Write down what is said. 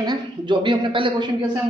है जो अभी हमने पहले क्वेश्चन किया।